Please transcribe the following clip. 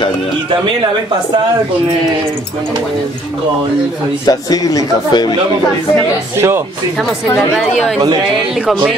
Y también la vez pasada con Tacigli café. Yo. Estamos en la radio en Israel con.